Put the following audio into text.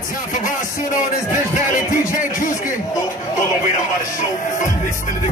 Time for Ron Suno and his bitch baby DJ Drewski. Hold on, wait, I'm about to show. Extended.